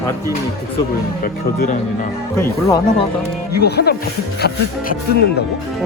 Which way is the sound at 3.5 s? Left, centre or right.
Left.